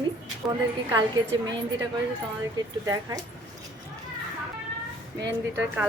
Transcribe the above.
তোমাদেরকে কালকে যে মেহেন্দিটা করেছে তোমাদেরকে একটু দেখায়। মেহেন্দিটার কালার।